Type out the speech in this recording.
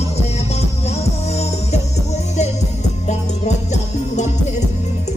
แลบางนาเจ้าสวยเด่นดังพระจันทร์วันเพ็ญ